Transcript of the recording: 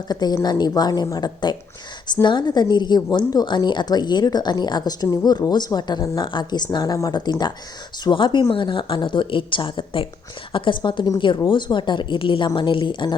ಕತೆಯನ್ನು ನಿವಾರಣೆ ಮಾಡುತ್ತೆ. ಸ್ನಾನದ ನೀರಿಗೆ 1 ಹನಿ ಅಥವಾ 2 ಹನಿ ಆಗೋಷ್ಟು ನೀವು ರೋಸ್ ವಾಟರನ್ನು ಹಾಕಿ ಸ್ನಾನ ಮಾಡೋದ್ರಿಂದ ಸ್ವಾಭಿಮಾನ ಅನ್ನೋದು ಹೆಚ್ಚಾಗುತ್ತೆ. ಅಕಸ್ಮಾತ್ ನಿಮಗೆ ರೋಸ್ ವಾಟರ್ ಇರಲಿಲ್ಲ ಮನೇಲಿ ಅನ್ನೋ.